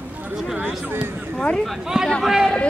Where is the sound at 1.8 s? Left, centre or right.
Centre.